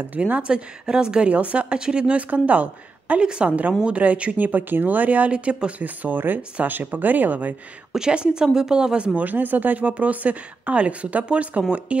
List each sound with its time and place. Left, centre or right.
0.2 s a woman's voice: right
1.3 s a woman's voice: right
7.9 s speech: centre
9.2 s a woman's voice: right